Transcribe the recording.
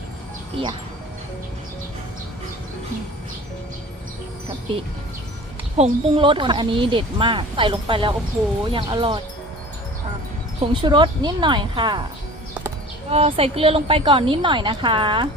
เอีย กะปิ ผงปรุงรสอันนี้เด็ดมาก ใส่ลงไปแล้วโอ้โหยังอร่อย ผงชูรสนิดหน่อยค่ะ ก็ใส่เกลือลงไปก่อนนิดหน่อยนะคะ